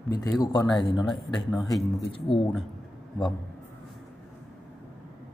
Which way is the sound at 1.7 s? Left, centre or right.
Left.